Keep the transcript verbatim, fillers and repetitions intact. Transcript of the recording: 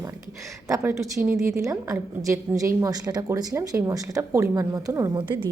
আর কি। তারপর একটু চিনি দিয়ে দিলাম, আর যে যেই মশলাটা করেছিলাম সেই মশলাটা পরিমাণ মতন ওর মধ্যে দিয়ে।